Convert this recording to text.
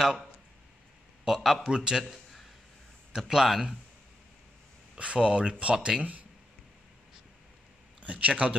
Out or uprooted the plant for repotting. Check out the